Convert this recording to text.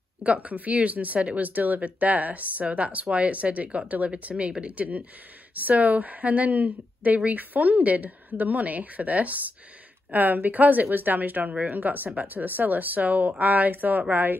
Got confused and said it was delivered there, so that's why it said it got delivered to me, but it didn't. So, and then they refunded the money for this because it was damaged en route and got sent back to the seller. So I thought, right,